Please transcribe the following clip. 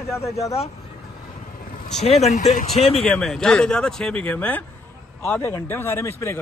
ज्यादा से ज्यादा 6 घंटे, 6 बीघे में, ज्यादा से ज्यादा 6 बीघे में आधे घंटे में सारे में स्प्रे कर।